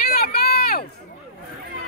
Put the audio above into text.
Get up, Miles!